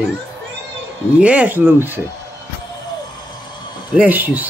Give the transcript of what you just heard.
Yes, Lucy. Bless you.